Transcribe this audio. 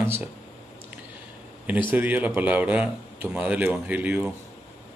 En este día la palabra tomada del Evangelio.